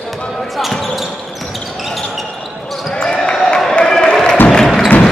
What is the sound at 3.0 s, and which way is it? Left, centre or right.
Basketball bounce, centre.